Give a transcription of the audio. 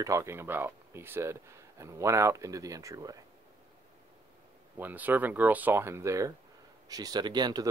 Talking about, he said, and went out into the entryway. When the servant girl saw him there, she said again to the